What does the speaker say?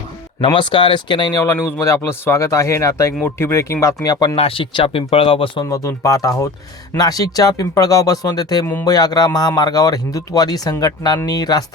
नमस्कार, SK9 Yeola न्यूजमध्ये आपलं स्वागत आहे आणि आता एक मोठी ब्रेकिंग बातमी आपण नाशिकच्या पिंपळगाव बसवंतमधून पाहत आहोत. नाशिकच्या पिंपळगाव बसवंत येथे मुंबई आग्रा महामार्गावर हिंदुत्ववादी संघटनांनी रास्ता.